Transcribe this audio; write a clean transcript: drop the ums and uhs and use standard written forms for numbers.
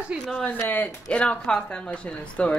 Especially knowing that it don't cost that much in the store.